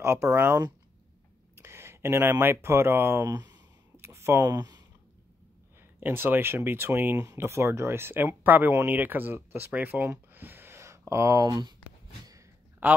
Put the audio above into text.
Up around, and then I might put foam insulation between the floor joists, and probably won't need it because of the spray foam.